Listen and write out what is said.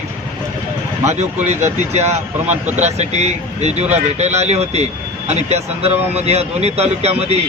महादेव कोळी जातीच्या प्रमाणपत्रासाठी SDOला भेटायला आले होते आणि त्या संदर्भामध्ये ह्या दोन्ही तालुक्यामध्ये.